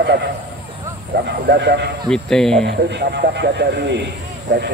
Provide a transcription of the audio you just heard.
Wite. Nampaknya dari.